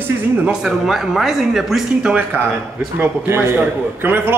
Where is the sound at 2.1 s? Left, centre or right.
Right.